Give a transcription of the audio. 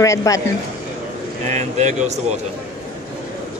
Red button. And there goes the water.